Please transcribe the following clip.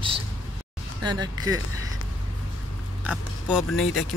Nada que a pobre nem daqui.